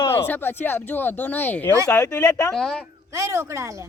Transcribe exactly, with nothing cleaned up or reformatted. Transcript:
પૈસા પછી આપજો, વાંધો નહીં. એવું કહ્યું તું લે તમ. હા. કઈ રોકડા લે?